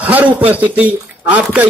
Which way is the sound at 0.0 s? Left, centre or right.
Right.